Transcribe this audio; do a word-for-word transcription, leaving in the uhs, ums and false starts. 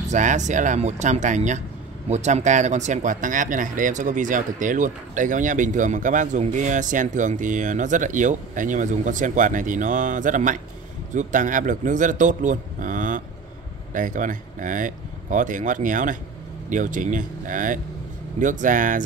Giá sẽ là một trăm cành nhá, một trăm k cho con sen quạt tăng áp như này. Đây em sẽ có video thực tế luôn. Đây các bác nhá, bình thường mà các bác dùng cái sen thường thì nó rất là yếu. Đấy, nhưng mà dùng con sen quạt này thì nó rất là mạnh, giúp tăng áp lực nước rất là tốt luôn. Đó. Đây các bác này, đấy, có thể ngoắt ngéo này, điều chỉnh này, đấy, nước ra.